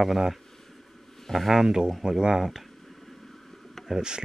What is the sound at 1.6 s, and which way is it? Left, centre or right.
Speech, right.